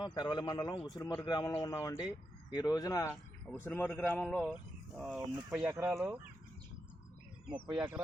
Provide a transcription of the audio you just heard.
పెరవలి మండలం ఉసురుమర్రు గ్రామంలో ఉన్నామండి. ఈ రోజున ఉసురుమర్రు గ్రామంలో 30 ఎకరాలు.